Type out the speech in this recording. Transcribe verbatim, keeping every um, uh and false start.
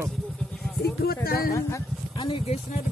Sigutan. Ano guys na.